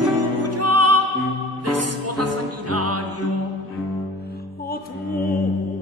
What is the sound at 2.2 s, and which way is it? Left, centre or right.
Music, right.